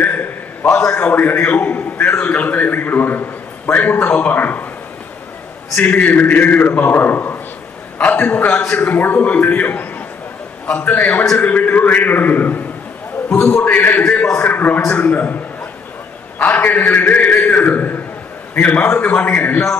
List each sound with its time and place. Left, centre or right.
0.0 s a sound: left
0.7 s a man's voice: left
5.8 s a man's voice: left
13.3 s a man's voice: left
16.3 s a man's voice: left